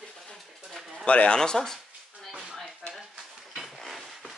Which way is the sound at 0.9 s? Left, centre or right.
Left.